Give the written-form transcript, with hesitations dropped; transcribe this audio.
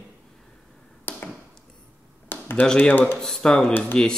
Даже я вот ставлю здесь.